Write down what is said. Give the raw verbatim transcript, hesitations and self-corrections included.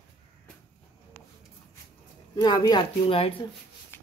मैं अभी आती हूँ गाइड्स।